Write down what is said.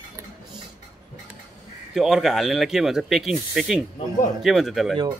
त्यो अर्को हाल्नेलाई के भन्छ? पेकिङ, पेकिङ के भन्छ त्यसलाई? यो।